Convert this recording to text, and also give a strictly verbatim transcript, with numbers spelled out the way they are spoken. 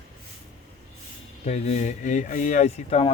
তো এই যে এই এই আইসি তো আমার।